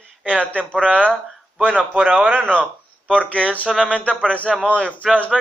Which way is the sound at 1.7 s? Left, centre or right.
Right.